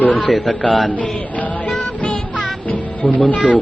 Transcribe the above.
วงเศรษฐการ คุณบุญปลูก